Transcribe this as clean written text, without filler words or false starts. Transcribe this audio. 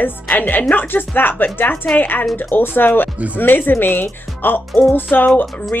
And not just that, but Date and also Mizumi are also